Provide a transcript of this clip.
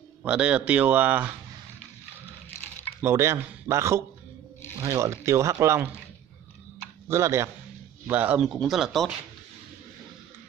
Và đây là tiêu màu đen ba khúc, hay gọi là tiêu hắc long, rất là đẹp và âm cũng rất là tốt.